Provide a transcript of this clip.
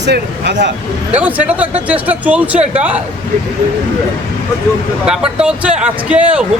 আধার। দেখুন, সেটা তো একটা চেষ্টা চলছে। এটা ব্যাপারটা হচ্ছে আজকে।